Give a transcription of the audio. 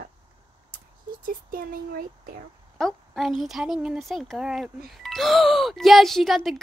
He's just standing right there. Oh, and he's hiding in the sink. All right. Yeah, she got the